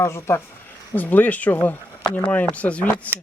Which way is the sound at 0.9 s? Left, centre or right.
Left.